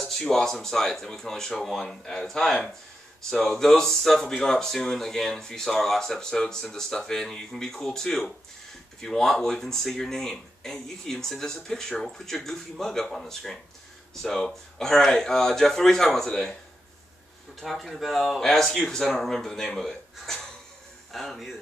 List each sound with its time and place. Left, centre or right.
0.0 s speech: centre
17.6 s speech: centre